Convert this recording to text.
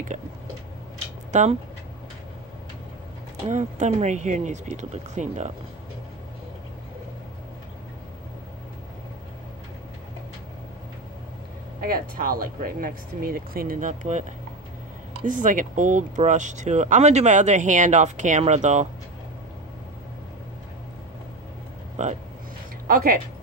Good. Thumb. Oh, thumb right here needs to be a little bit cleaned up. I got a towel like right next to me to clean it up with. This is like an old brush too. I'm gonna do my other hand off camera though. But okay.